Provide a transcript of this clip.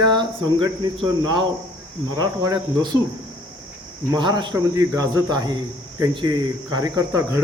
या संघटनेचं नाव मराठवाड्यात नसून महाराष्ट्रामध्ये गाजत आहे. त्यांचे कार्यकर्ता घड.